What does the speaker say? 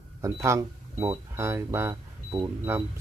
Ấn thăng 1 2 3 4 5.